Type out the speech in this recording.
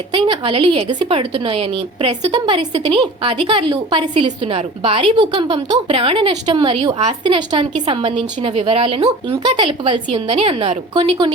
ఎత్తైన అలలు ఎగసి పడుతున్నాయని ప్రస్తుతం పరిస్థితిని అధికారులు పరిశీలిస్తున్నారు. భారీ భూకంపంతో ప్రాణ నష్టం మరియు ఆస్తి నష్టానికి సంబంధించిన వివరాలను ఇంకా తెలపవలసి ఉందని అన్నారు. కొన్ని కొన్ని.